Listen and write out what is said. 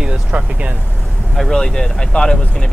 This truck again. I really did. I thought it was going to